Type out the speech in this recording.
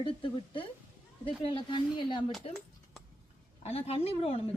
எடுத்து விட்டு இதுக்கு நல்லா தண்ணி எல்லாம் விட்டு, ஆனால் தண்ணி விடணும்.